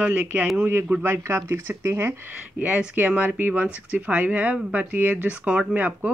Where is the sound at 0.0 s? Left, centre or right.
Right.